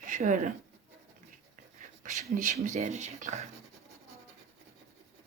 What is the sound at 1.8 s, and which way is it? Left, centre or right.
Speech, right.